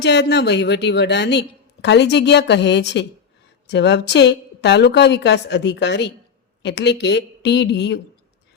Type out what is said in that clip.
પંચાયતના વહીવટી વડાને ખાલી જગ્યા કહે છે. જવાબ છે તાલુકા વિકાસ અધિકારી, એટલે કે ટીડીઓ.